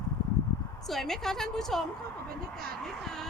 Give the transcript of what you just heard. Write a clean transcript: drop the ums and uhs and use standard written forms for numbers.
สวยไหมคะท่านผู้ชมเข้ากับบรรยากาศไหมคะ